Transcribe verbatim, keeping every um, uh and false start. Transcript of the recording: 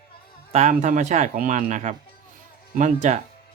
ตามธรรมชาติของมันนะครับ มันจะ